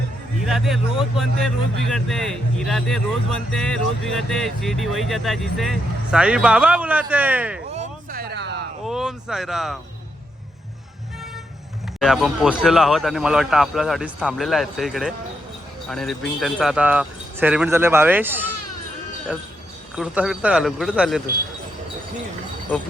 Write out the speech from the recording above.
इरादे रोज बनते, रोज बिगड़ते. इरादे रोज बनते, रोज बिगड़ते. शिर्डी वही जाता जिसे साई बाबा बुलाते. ओम साईराम. आपण पोचलेलो आहोत आणि मला वाटतं आपल्यासाठीच थांबलेलं आहेत ते इकडे. आणि रिपिंग त्यांचा आता सेरेमनी झाले. भावेश, कुर्ता बिर्ता घालून कुठे चालले तू?